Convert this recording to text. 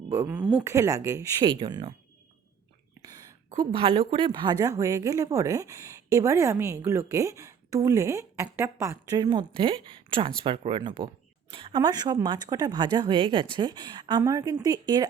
মুখে লাগে সেই জন্য। খুব ভালো করে ভাজা হয়ে গেলে পরে এবারে আমি এগুলোকে তুলে একটা পাত্রের মধ্যে ট্রান্সফার করে নেব। আমার সব মাছ কটা ভাজা হয়ে গেছে। আমার কিন্তু এর